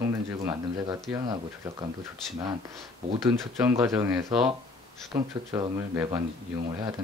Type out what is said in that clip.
렌즈고 만듦새가 뛰어나고 조작감도 좋지만 모든 초점 과정에서 수동 초점을 매번 이용을 해야